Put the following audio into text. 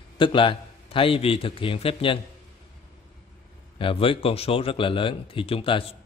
Tức là thay vì thực hiện phép nhân với con số rất là lớn thì chúng ta